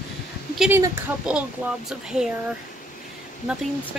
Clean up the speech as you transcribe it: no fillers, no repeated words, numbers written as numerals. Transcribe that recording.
I'm getting a couple globs of hair. Nothing